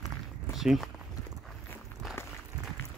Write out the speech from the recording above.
See?